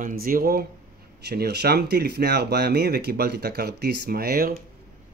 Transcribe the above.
1-0, שנרשמתי לפני 4 ימים וקיבלתי את הכרטיס מהר.